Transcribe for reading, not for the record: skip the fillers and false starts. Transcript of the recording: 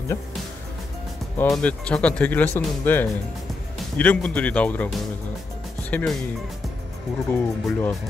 근데 잠깐 대기를 했었는데 일행분들이 나오더라고요. 그래서 세 명이 우르르 몰려와서.